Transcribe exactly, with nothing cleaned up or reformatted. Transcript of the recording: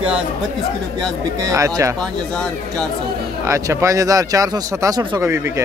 प्याज बत्तीस किलो प्याज बिके। अच्छा। पाँच हजार चार सौ का। अच्छा, पाँच हज़ार चार सौ सतासठ सौ का भी बिके।